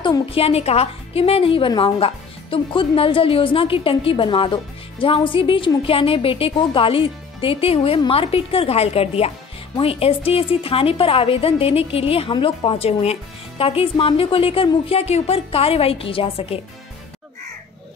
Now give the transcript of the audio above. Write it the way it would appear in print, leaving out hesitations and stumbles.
तो मुखिया ने कहा कि मैं नहीं बनवाऊंगा, तुम खुद नल जल योजना की टंकी बनवा दो। जहां उसी बीच मुखिया ने बेटे को गाली देते हुए मारपीट कर घायल कर दिया। वहीं STSC थाने पर आवेदन देने के लिए हम लोग पहुंचे हुए हैं ताकि इस मामले को लेकर मुखिया के ऊपर कार्रवाई की जा सके।